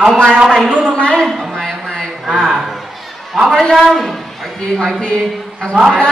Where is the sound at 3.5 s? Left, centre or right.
Centre.